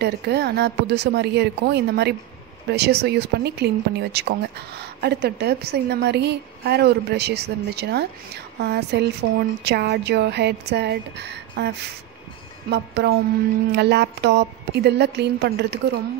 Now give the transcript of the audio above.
இருக்குது, ஆனால் புதுசு மாதிரியே இருக்கும். இந்த மாதிரி ப்ரஷஸ் யூஸ் பண்ணி க்ளீன் பண்ணி வச்சுக்கோங்க. அடுத்த டிப்ஸ், இந்த மாதிரி வேறு ஒரு ப்ரஷஸ் இருந்துச்சுன்னா cellphone, charger, headset, அப்புறம் லேப்டாப் இதெல்லாம் க்ளீன் பண்ணுறதுக்கு ரொம்ப.